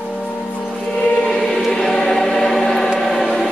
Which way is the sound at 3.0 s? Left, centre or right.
Centre.